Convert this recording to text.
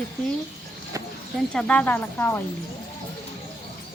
ती त्यांच्या दादाला कावायली.